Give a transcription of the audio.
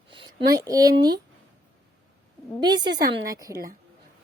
मग एनी बीशी सामना खेळला.